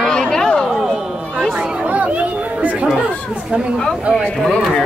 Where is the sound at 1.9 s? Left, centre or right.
Right.